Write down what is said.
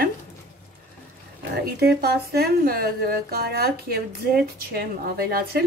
Ի դեպ ասեմ, կարագ և ձեթ չեմ ավելացրել։